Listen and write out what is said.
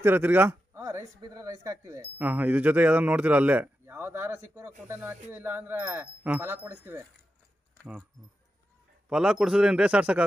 ತಿರ್ಗಾ? ರೈಸ್ ಬಿದ್ರೆ ರೈಸ್ ಹಾಕ್ತಿವಿ. ಹಾಂ ಹಾಂ, ಇದ್ರ ಜೊತೆ ಯಾವ್ದಾದ್ರು ನೋಡ್ತೀರಾ ಅಲ್ಲೇ? ಯಾವ್ದಾರ ಸಿಕ್ಕರೋ ಕೂಟನೂ ಹಾಕ್ತಿವಿ, ಇಲ್ಲ ಅಂದ್ರೆ ಫಲ ಕೊಡಿಸ್ತೀವಿ. ಹಾಂ ಹಾಂ, ಫಲ ಕೊಡಿಸಿದ್ರೆ ಏನು ರೇಸ್ ಆಡ್ಸೋಕೆ?